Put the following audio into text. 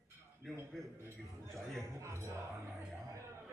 Neongo pē ʻoku ʻikai ke fuʻu saiʻia foki hoa ʻana ia.